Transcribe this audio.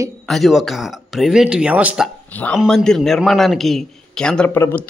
అది ఒక ప్రైవేటు వ్యవస్థ. రామ్ మందిర్ నిర్మాణానికి కేంద్ర ప్రభుత్వం.